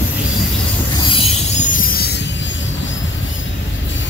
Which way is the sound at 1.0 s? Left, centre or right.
Left.